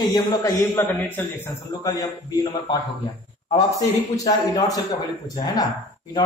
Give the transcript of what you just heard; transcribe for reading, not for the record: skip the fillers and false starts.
ये हम लोग का net cell reaction हम लोग का ये B number part हो गया। अब आपसे ये भी पूछ रहा है ई not cell का वैल्यू पूछ रहा है ना, ई।